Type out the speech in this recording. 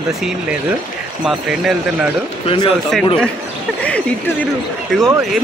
అంత సీన్ లేదు. మా ఫ్రెండ్ వెళ్తున్నాడు. ఇటు తిరుగు, ఇగో.